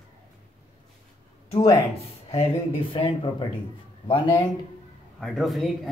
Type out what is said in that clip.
Two ends having different properties, one end hydrophilic.